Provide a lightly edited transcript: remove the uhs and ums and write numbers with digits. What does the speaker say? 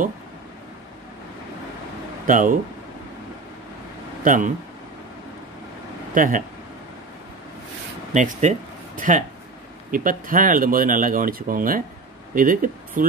தௌ, தம், தஹ. Next த. இப்போ த எழுதும்போது நல்லா கவனிச்சுக்கோங்க. இதுக்கு ஃபுல்.